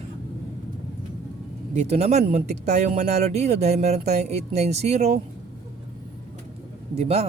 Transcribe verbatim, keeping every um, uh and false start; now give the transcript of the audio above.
Dito naman, muntik tayong manalo dito dahil meron tayong eight nine zero. 'Di ba?